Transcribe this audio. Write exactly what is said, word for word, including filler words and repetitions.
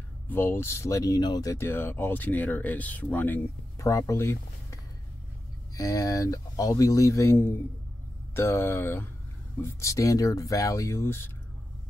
Volts, letting you know that the alternator is running properly. And I'll be leaving the standard values.